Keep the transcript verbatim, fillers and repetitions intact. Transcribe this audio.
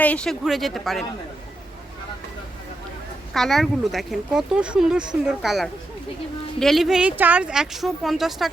এসে ঘুরে যেতে পারেন। কালারগুলো দেখেন, কত সুন্দর সুন্দর colour. Delivery charge একশো পঞ্চাশ টাকা।